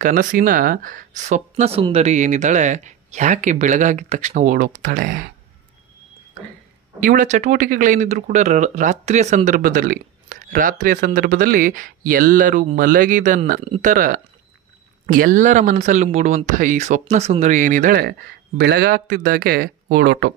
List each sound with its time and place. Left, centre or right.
0.0 s speech: right
7.0 s speech: right